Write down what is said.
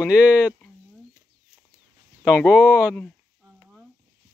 Bonito. Tão gordo.